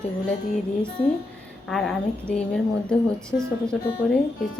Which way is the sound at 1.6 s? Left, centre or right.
Centre.